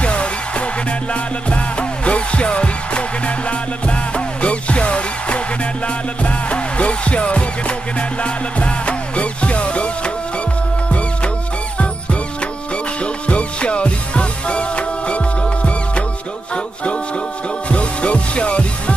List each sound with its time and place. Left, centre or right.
0.0 s music: left
13.0 s music: left
17.6 s music: left